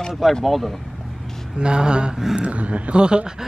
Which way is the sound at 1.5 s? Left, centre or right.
Right.